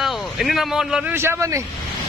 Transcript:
Ini nama ondel-ondel siapa nih?